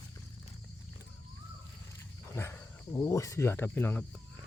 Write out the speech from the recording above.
นะโอ้ยสุดยอดครับพี่น้องครับ